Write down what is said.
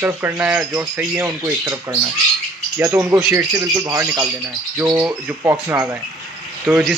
तरफ करना है, जो सही है उनको एक तरफ करना है, या तो उनको शेड से बिल्कुल बाहर निकाल देना है जो पॉक्स में आ गए। तो जिस